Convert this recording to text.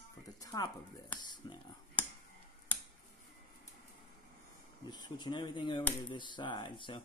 For the top of this now. Just switching everything over to this side. So.